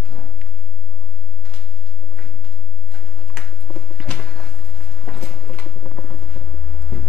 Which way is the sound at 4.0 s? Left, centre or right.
Centre.